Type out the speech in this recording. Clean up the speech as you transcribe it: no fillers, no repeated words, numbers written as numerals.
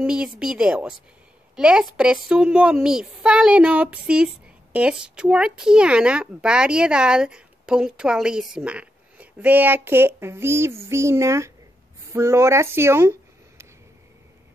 Mis videos. Les presumo mi Phalaenopsis stuartiana variedad puntualísima. Vea qué divina floración.